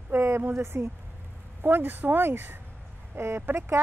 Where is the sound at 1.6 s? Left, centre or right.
Right.